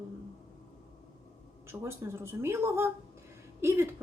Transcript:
чогось незрозумілого. І